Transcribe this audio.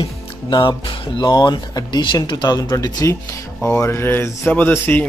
जनाब lawn addition 2023 और ज़बरदस्ती।